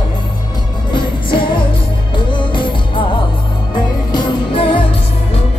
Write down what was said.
Pretend I'll make amends.